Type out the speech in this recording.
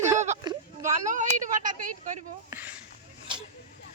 ভালো ইট ভাটাতে ইট করবো।